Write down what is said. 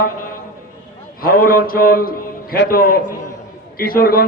হাওর অঞ্চল খ্যাত কিশোরগঞ্জ।